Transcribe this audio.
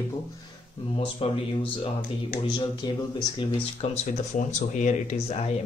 Most probably use the original cable basically which comes with the phone. So here it is. I